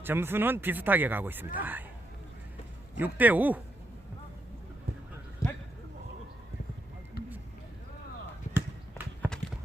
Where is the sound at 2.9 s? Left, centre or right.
Centre.